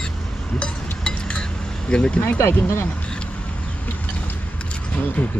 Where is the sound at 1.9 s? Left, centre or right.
Left.